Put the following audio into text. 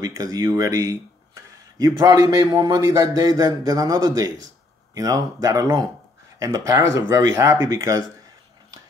Because you probably made more money that day than on other days, that alone. And the parents are very happy because